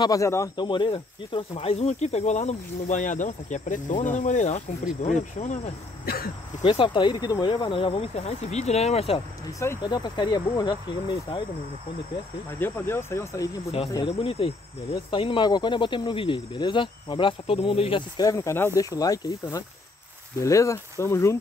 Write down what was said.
Rapaziada, ó, então Moreira aqui trouxe mais um aqui, pegou lá no banhadão. Isso aqui é pretona, né, Moreira? Ó, compridona, bichona, velho. E com essa traíra aqui do Moreira, nós já vamos encerrar esse vídeo, né, Marcelo? É isso aí. Já deu uma pescaria boa, já chegamos meio tarde no ponto de pesca aí. Mas deu pra Deus, saiu uma saída bonita. Saiu uma saída bonita aí, beleza? Saindo mais alguma coisa, nós botamos no vídeo aí, beleza? Um abraço pra todo mundo aí, já se inscreve no canal, deixa o like aí pra nós. Beleza? Tamo junto.